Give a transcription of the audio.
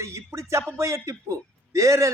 ఇప్పుడు చెప్పబోయే టిప్పు వేరే.